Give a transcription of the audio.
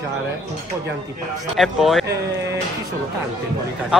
Un po' di antipasto. E poi? Ci sono tante qualità di